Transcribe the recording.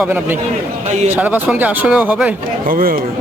পাবেন আপনি? 5.5 মণ কি আসলেও হবে? হবে হবে।